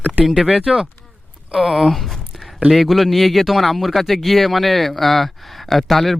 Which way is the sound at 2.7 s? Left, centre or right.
Centre.